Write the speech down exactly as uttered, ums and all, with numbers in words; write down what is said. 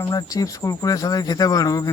আমরা চিপস কুরকুরে সবাই খেতে পারবো।